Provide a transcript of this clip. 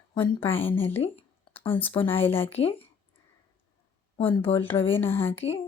ಒಂದು ಪ್ಯಾನಲ್ಲಿ ಒಂದು spoon oil ಹಾಕಿ, ಒಂದು ಬೌಲ್ ರವೆನ ಹಾಕಿ.